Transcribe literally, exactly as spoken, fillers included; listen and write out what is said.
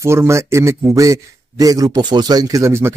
Plataforma M Q B de Grupo Volkswagen, que es la misma que